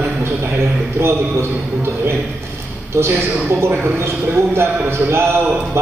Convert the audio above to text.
Como son cajeros electrónicos y los puntos de venta. Entonces, un poco respondiendo a su pregunta, por nuestro lado,